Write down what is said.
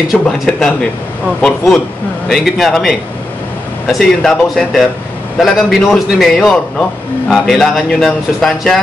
Yung budget namin for food. Nainggit nga kami. Kasi yung Davao Center, talagang binuhos ni Mayor, no? Kailangan nyo ng sustansya.